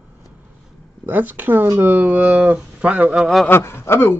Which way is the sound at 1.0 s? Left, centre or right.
Right.